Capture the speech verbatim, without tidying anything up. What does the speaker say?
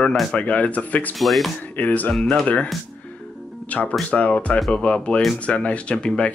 Third knife I got, it's a fixed blade. It is another chopper style type of uh, blade. It's got a nice jimping back.